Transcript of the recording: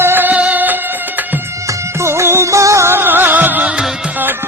তোমার আগুন।